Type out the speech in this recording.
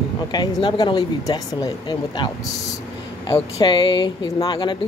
Okay, he's never going to leave you desolate and without. Okay, he's not going to do